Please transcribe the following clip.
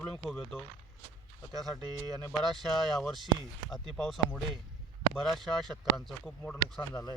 Problem खूप येतो. तर त्यासाठी आणि बऱ्याचशा यावर्षी अतिपावसामुळे बऱ्याचशा शेतकऱ्यांचं खूप मोठं नुकसान झालं आहे.